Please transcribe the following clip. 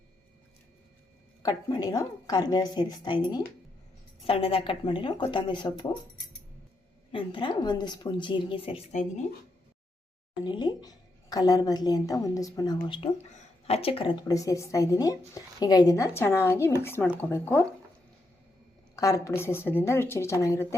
Cut ಮಾಡಿರೋ ಕರಿಬೇವು ಸೇರಿಸ್ತಾ ಇದ್ದೀನಿ. ಸಣ್ಣದಾಗಿ ಕಟ್ ಮಾಡಿರೋ ಕೊತ್ತಂಬರಿ ಸೊಪ್ಪು, ನಂತರ 1 ಸ್ಪೂನ್ ಜೀರಿಗೆ ಸೇರಿಸ್ತಾ ಇದ್ದೀನಿ. ನಾನಿಲ್ಲಿ ಕಲರ್ ಬರಲಿ ಅಂತ 1 ಸ್ಪೂನ್ ಆಗುವಷ್ಟು ಅಚ್ಚ ಖಾರದ ಪುಡಿ ಸೇರಿಸ್ತಾ ಇದ್ದೀನಿ. ಈಗ ಇದನ್ನು ಚೆನ್ನಾಗಿ ಮಿಕ್ಸ್ ಮಾಡ್ಕೋಬೇಕು. ಖಾರದ ಪುಡಿ ಸೇರಿಸೋದ್ರಿಂದ ರುಚಿ ಚೆನ್ನಾಗಿರುತ್ತೆ.